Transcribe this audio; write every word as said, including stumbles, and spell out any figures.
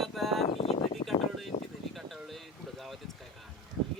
आता मी इथं बी कंटाळलोय, तिथं बी कंटाळलोय, कुठं जावं तेच काय कळणार.